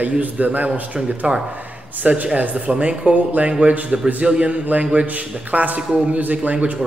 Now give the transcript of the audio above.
Use the nylon string guitar, such as the flamenco language, the Brazilian language, the classical music language, or